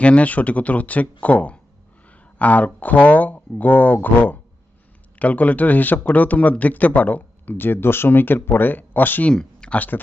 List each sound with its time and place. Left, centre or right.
0.0 s speech: left
9.3 s a sound: centre
9.7 s speech: left